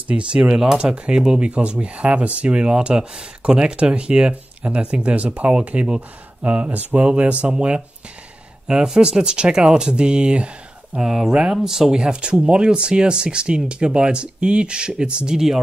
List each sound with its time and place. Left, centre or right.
0.1 s speech: right
11.0 s speech: centre